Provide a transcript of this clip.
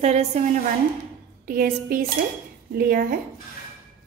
तरह से मैंने 1 TSP से लिया है।